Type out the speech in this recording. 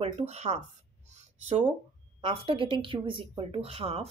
Equal to half. So after getting Q is equal to half,